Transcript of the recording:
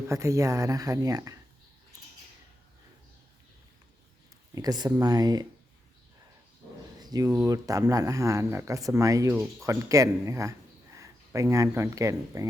พัทยานะคะเนี่ย นี่ก็สมัย อยู่ตามร้านอาหารแล้วก็สมัยอยู่ขอนแก่นนะคะ ไปงานขอนแก่นไป